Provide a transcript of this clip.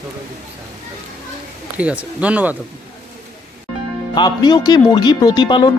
ঠিক আছে, ধন্যবাদ আপনাকে। আপনিও কি মুরগি প্রতিপালন?